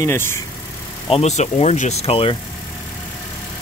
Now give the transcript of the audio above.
Greenish, almost an orangish color.